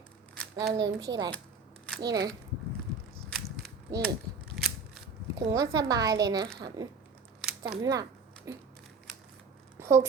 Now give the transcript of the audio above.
เราลืมชื่ออะไร นี่นะ นี่ ถึงว่าสบายเลยนะคะ สำหรับ